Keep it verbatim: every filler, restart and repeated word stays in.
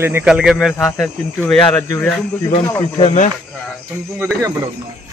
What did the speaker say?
निकल गए। मेरे साथ है चिंटू भैया, रज्जू भैया, शिवम पीछे में। तुम तुमको देखिए ब्लॉग में।